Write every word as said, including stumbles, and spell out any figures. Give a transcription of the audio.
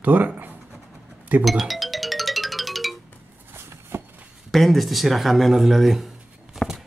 Τώρα, τίποτα. Πέντε στη σειρά χαμένο δηλαδή.